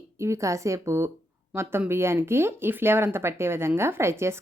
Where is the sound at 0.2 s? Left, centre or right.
Right.